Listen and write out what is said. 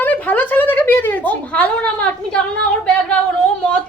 আমি ভালো ছেলে দেখে বিয়ে দিয়েছি। ও ভালো না মা, তুমি জানো না ওর ব্যাকগ্রাউন্ড, ও মদ।